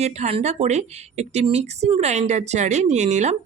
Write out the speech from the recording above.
ঠান্ডা করে একটি মিক্সিং গ্রাইন্ডার জারে নিয়ে নিলাম।